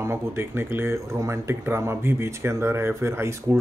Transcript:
को देखने के लिए। रोमांटिक ड्रामा भी बीच के अंदर है, फिर हाई स्कूल।